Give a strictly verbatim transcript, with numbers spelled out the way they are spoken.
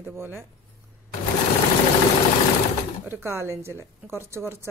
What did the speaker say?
ഇതുപോലെ ഒരു കാലിഞ്ചിൽ കുറച്ച് കുറച്ച്.